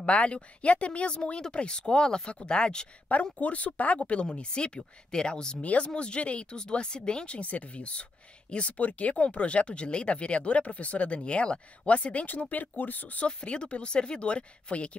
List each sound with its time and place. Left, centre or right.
0.0 s speech: left
3.3 s speech: left
4.4 s speech: left
5.6 s speech: left
5.9 s speech: left
6.6 s speech: left
7.3 s speech: left
11.1 s speech: left
12.4 s speech: left
13.2 s speech: left